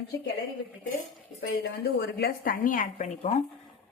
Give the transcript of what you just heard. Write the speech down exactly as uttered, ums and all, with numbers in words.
நிமிஷம் கிளறி விட்டுட்டு இப்போ இதில் வந்து ஒரு கிளாஸ் தண்ணி ஆட் பண்ணிப்போம்.